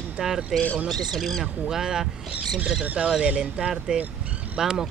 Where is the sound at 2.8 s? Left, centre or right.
Right.